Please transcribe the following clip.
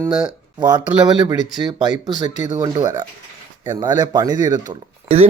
നിന്ന് water level പിടിച്ച് pipe set ചെയ്ത് കൊണ്ട് വരാം, എന്നാലേ പണി തീരത്തുള്ളൂ.